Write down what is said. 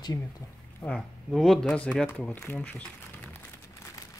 Тиме-то. А, ну вот, да, зарядка воткнем сейчас.